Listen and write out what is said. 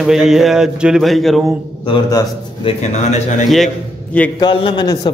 भाई ये जुली भाई का रूम जबरदस्त, देखें नहाने शाने। ये कल ना मैंने।